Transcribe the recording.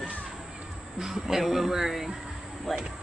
And we're wearing like